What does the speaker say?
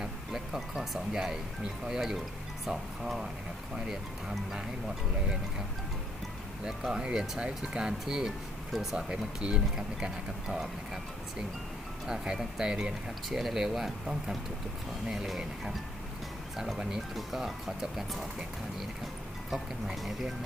และก็ข้อ 2 ใหญ่มีข้อย่อยอยู่ 2 ข้อนะครับข้อให้เรียนทำมาให้หมดเลยนะครับ และก็ให้เรียนใช้วิธีการที่ครูสอนไปเมื่อกี้นะครับในการหาคำตอบนะครับ ซึ่งถ้าใครตั้งใจเรียนนะครับ เชื่อได้เลยว่าต้องทำถูกทุกข้อแน่เลยนะครับ สำหรับวันนี้ครูก็ขอจบการสอนเพียงเท่านี้นะครับ พบกันใหม่ในเรื่องหน้า